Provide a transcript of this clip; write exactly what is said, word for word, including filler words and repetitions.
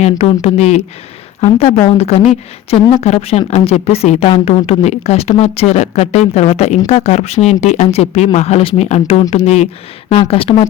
అంటూ ఉంటుంది. అంతా బాగుంది కానీ చిన్న కరప్షన్ అని చెప్పి సీత అంటూ ఉంటుంది. కస్టమర్ చీర కట్ అయిన తర్వాత ఇంకా కరప్షన్ ఏంటి అని చెప్పి మహాలక్ష్మి అంటూ ఉంటుంది. నా కస్టమర్.